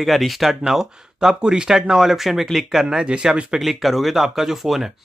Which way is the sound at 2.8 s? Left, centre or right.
Right.